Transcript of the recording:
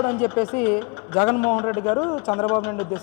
అని చెప్పేసి జగన్మోహన్ రెడ్డి గారు చంద్రబాబు నాయుడు ఉద్దేశించి.